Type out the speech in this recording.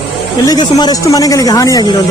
ಇಲ್ಲಿಗೆ ಸುಮಾರು ಎಷ್ಟು ಮನೆಗಳಿಗೆ ಹಾನಿಯಾಗಿದೆ?